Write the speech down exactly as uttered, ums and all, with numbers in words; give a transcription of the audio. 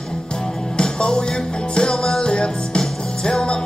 Oh, you can tell my lips to tell my